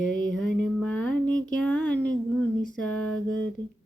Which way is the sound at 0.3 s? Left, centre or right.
Centre.